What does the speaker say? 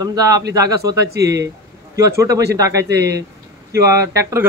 समजा आपली जागा स्वतःची आहे किंवा छोटं मशीन टाकायचं आहे किंवा ट्रॅक्टर.